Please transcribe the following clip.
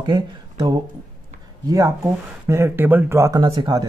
Okay, तो ये आपको मैं एक टेबल ड्रा करना सिखा देता।